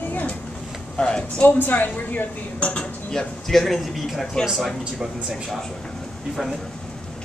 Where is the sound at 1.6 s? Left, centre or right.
Left.